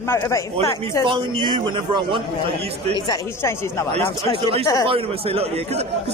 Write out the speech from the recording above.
Motivating Or let me phone you whenever I want, which I used to. Exactly, he's changed his number. I used to phone him and say, look, yeah, because.